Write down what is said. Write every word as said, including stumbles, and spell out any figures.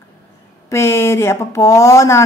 പേര്. അപ്പൊ പോന്നാണ്.